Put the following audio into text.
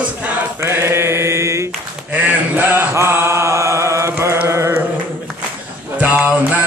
Cafe in the harbour. Down.